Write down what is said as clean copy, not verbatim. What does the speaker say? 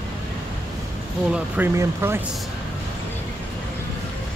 All at a premium price.